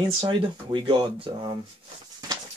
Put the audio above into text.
Inside we got